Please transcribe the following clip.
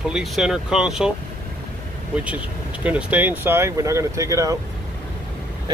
Police center console, which is going to stay inside. We're not going to take it out.